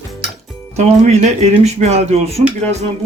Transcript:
Tamamıyla erimiş bir halde olsun. Birazdan bu